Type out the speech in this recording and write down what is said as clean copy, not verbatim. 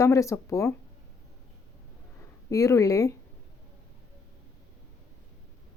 ಕೊತ್ತಂಬರಿ ಸೊಪ್ಪು, ಈರುಳ್ಳಿ.